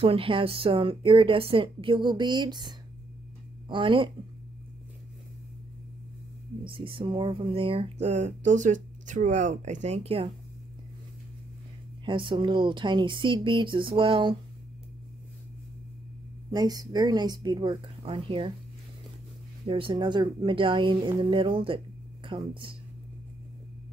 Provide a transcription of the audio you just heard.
One has some iridescent bugle beads on it. You see some more of them there. Those are throughout, I think, yeah. Has some little tiny seed beads as well. Nice, very nice beadwork on here. There's another medallion in the middle that comes.